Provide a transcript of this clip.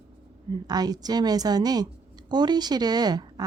이쯤에서는 꼬리실을